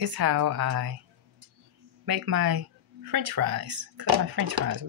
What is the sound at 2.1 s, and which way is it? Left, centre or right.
Speech, right.